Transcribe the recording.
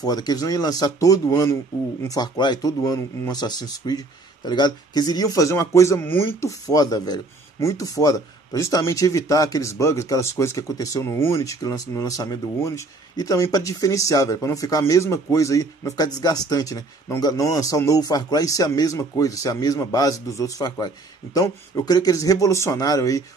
Foda, que eles não iam lançar todo ano um Far Cry, todo ano um Assassin's Creed, tá ligado? Que eles iriam fazer uma coisa muito foda, velho. Muito foda. Pra justamente evitar aqueles bugs, aquelas coisas que aconteceu no Unity, no lançamento do Unity, e também para diferenciar, velho, para não ficar a mesma coisa aí, não ficar desgastante, né? Não lançar um novo Far Cry e ser a mesma coisa, ser a mesma base dos outros Far Cry. Então, eu creio que eles revolucionaram aí.